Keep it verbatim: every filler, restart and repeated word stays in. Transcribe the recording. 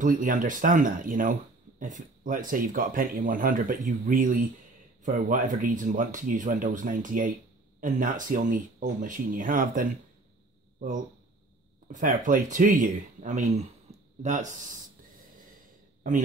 Completely understand that, you know. If, let's say, you've got a Pentium one hundred, but you really, for whatever reason, want to use Windows ninety-eight, and that's the only old machine you have, then, well, fair play to you. I mean, that's... I mean,